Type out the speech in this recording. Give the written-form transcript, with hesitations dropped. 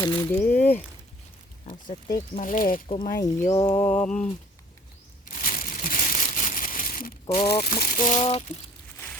นี่เด้ เอาสเต็กมาแลกก็ไม่ยอม มะกอกมะกอก